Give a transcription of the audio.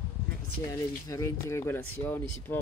Grazie alle differenti regolazioni si può.